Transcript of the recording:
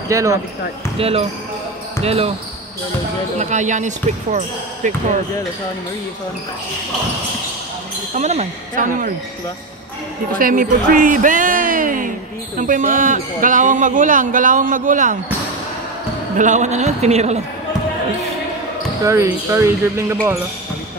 Jello. Jello. Jello. Naka Giannis quick 4. Quick 4. Jello, Sonny Marie, Sonny. Tama naman. Sonny Marie. Diba? Dito Semi for 3. Bang! Yan po yung mga galawang magulang. Galawang magulang. Galawan ano yun? Tinira lang. Curry. Curry dribbling the ball.